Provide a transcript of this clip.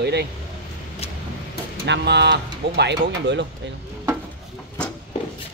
Đi. 547 450 luôn. Đây luôn.